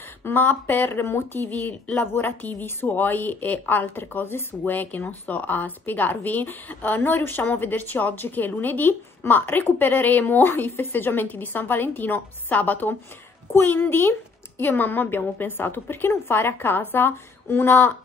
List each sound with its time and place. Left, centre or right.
0.2 s speech: left
1.5 s speech: left